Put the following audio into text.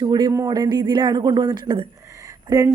കൂടി മോഡേൺ രീതിയിലാണ് കൊണ്ടുവന്നിട്ടുള്ളത്. രണ്ട്.